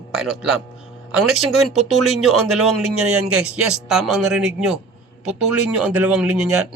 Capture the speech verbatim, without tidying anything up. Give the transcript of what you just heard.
Pilot lamp. Ang next yung gawin, putulin nyo ang dalawang linya na yan guys. Yes, tama ang narinig nyo. Putulin nyo ang dalawang linya niya.